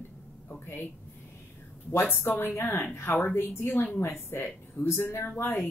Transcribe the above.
Okay? What's going on? How are they dealing with it? Who's in their life?